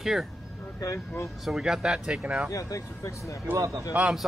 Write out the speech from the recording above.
Here. Okay, well. So we got that taken out. Yeah, thanks for fixing that. You're welcome. So.